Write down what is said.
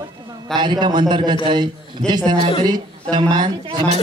कार्यक्रम अन्तर्गत चाहिँ ज्येष्ठ नागरिक सम्मान।